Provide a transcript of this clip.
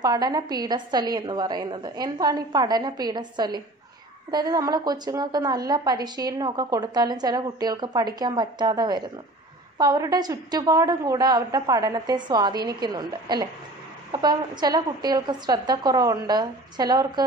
പഠന പീഠസ്ഥലി എന്ന് പറയുന്നത്. എന്താണ് ഈ പഠന പീഠസ്ഥലി? അതായത് നമ്മൾ കൊച്ചുങ്ങൾക്ക് നല്ല പരിശീലനമൊക്കെ കൊടുത്താലും ചില കുട്ടികൾക്ക് പഠിക്കാൻ പറ്റാതെ വരുന്നു. അപ്പോൾ അവരുടെ ചുറ്റുപാടും കൂടെ അവരുടെ പഠനത്തെ സ്വാധീനിക്കുന്നുണ്ട് അല്ലേ? അപ്പം ചില കുട്ടികൾക്ക് ശ്രദ്ധക്കുറവുണ്ട്, ചിലവർക്ക്.